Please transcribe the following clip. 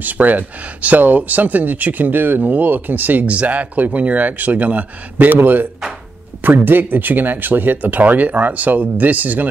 Spread. So something that you can do and look and see exactly when you're actually going to be able to predict that you can actually hit the target. All right, so this is going to